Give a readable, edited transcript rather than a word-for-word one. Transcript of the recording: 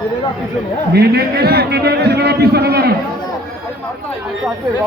মেয়েদেরকে সামনে দেন, ছেলেরা পিছনে দাঁড়ান।